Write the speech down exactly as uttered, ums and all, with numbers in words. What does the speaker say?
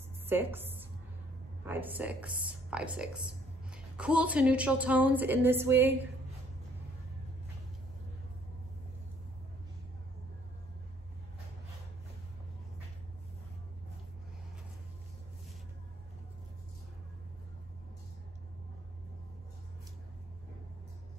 Six, five, six, five, six. Cool to neutral tones in this wig.